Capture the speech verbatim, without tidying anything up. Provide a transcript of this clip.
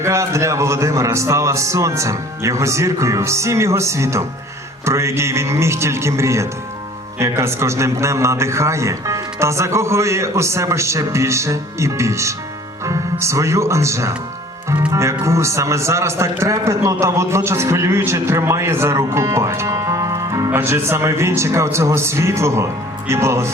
Яка для Володимира стала сонцем, його зіркою, всім його світом, про який він міг тільки мріяти, яка з кожним днем надихає та закохує у себе ще більше і більше. Свою Анжелу, яку саме зараз так трепетно та водночас хвилююче тримає за руку батько. Адже саме він чекав цього світлого і благословенного.